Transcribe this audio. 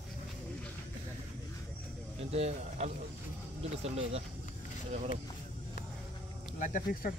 কিন্তু দুটো চলে যা, এটা বড়। লাইটটা ফিক্স।